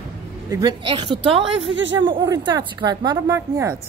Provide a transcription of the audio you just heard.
Ik ben echt totaal eventjes in mijn oriëntatie kwijt, maar dat maakt niet uit.